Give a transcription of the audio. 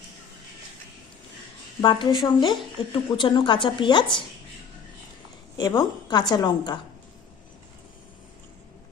বাটারের সঙ্গে একটু কুচানো কাঁচা পেঁয়াজ এবং কাঁচা লঙ্কা।